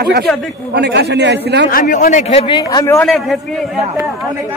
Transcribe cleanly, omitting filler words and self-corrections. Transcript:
অনেক আশা নিয়ে আসছিলাম। আমি অনেক হ্যাপি, আমি অনেক হ্যাপি।